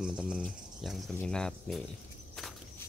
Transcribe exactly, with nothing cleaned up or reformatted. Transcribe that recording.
Teman-teman yang berminat nih.